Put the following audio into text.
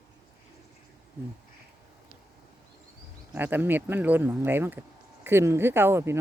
ว่าแต่เม็ดมันหล่นหม่องใดมันก็ขึ้นคือเก่าอะพี่น้อง